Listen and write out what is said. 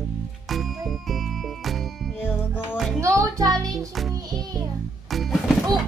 You go. No challenge me eh. Oh!